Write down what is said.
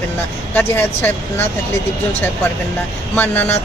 না, কাজী হায়াত সাহেব না থাকলে ডিপজল সাহেব পারবেন না, মান্না না।